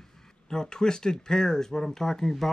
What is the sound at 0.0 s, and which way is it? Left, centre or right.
Speech, centre.